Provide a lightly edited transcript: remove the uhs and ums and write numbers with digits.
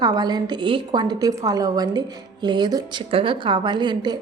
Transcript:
కావాలి అంటే ఈ క్వాంటిటీ ఫాలో అవ్వండి, లేదు చిక్కగా కావాలి అంటే.